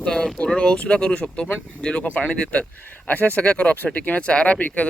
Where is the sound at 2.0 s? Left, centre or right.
Left.